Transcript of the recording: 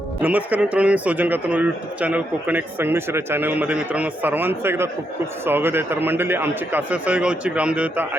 नमस्कार मित्रांनो, मी सोजन गातनो, यूट्यूब चॅनल कोकण एक संगमेश्वर या चॅनलमध्ये मित्रांनो सर्वांचं एकदा खूप खूप स्वागत आहे. तर मंडळी, आमची कासारसाई गावची ग्रामदेवता.